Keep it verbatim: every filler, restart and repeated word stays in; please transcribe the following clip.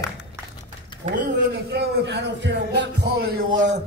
When we were in the service, I don't care what color you were.